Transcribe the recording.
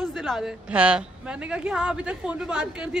दिला दे। हाँ। मैंने कहा कि हाँ अभी तक फोन पे बात करती।